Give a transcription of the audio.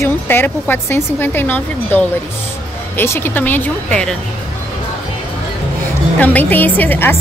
De 1 tera por 459 dólares. Este aqui também é de 1 tera. Também tem esse.